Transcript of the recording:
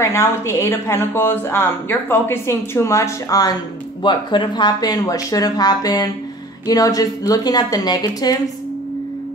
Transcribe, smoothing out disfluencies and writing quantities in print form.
Right now with the Eight of Pentacles, you're focusing too much on what could have happened, what should have happened, you know, just looking at the negatives.